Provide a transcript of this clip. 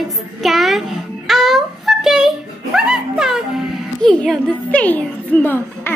Sky. Oh, okay. He held the same small.